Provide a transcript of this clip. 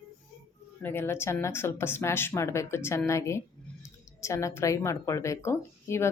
ಇವಾಗೆಲ್ಲ ಚೆನ್ನಾಗಿ ಸ್ವಲ್ಪ ಸ್ಮ್ಯಾಶ್ ಮಾಡಬೇಕು, ಚೆನ್ನಾಗಿ ಚೆನ್ನಾಗಿ ಫ್ರೈ ಮಾಡ್ಕೊಳ್ಬೇಕು. ಇವಾಗ.